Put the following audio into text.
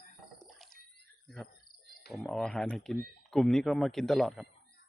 ครับ ผมเอาอาหารให้กินกลุ่มนี้ก็มากินตลอดครับ